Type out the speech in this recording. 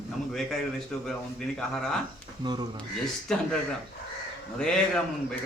ನಮಗೆ ಬೇಕಾಗಿರೋದು ಎಷ್ಟು ಒಂದು ದಿನಕ್ಕೆ ಆಹಾರ? 100 ಗ್ರಾಮ್. ಎಷ್ಟು? 100 ಗ್ರಾಮ್, 100 ಗ್ರಾಮ್ ನಮ್ಗೆ.